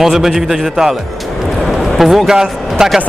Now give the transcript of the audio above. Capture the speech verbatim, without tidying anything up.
Może będzie widać detale. Powłoka taka.